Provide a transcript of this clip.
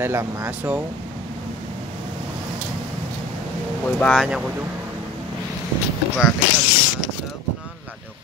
Đây là mã số 13 nha cô chú. Và cái thân lớn của nó là được.